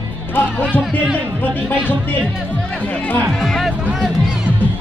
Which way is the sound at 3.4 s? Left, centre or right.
Centre.